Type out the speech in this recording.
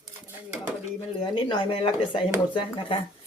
อยู่พอดีมันเหลือนิดหน่อยแม่รักจะใส่ให้หมดซะนะคะ